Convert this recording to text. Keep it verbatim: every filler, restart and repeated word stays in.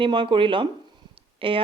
মই কৰি ল'ম। এয়া।